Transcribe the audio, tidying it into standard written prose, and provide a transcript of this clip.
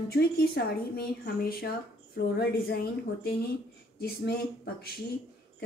वांगचुई की साड़ी में हमेशा फ्लोरल डिज़ाइन होते हैं, जिसमें पक्षी,